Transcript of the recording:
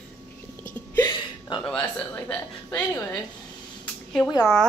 I don't know why I said it like that. But anyway, here we are.